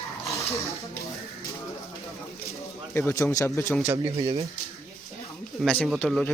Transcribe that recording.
এরপর চোং চাপবে, চোং চাপলেই হয়ে যাবে। মেশিনপত্র লোড।